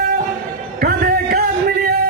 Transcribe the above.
কাঁধে কাঁধ মিলিয়ে।